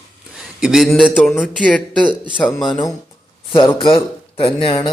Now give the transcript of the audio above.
ഇതിന്റെ 98% സർക്കാർ തന്നെയാണ്.